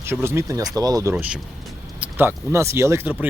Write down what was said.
Щоб розмитнення ставало дорожчим. Так, у нас є електропривід.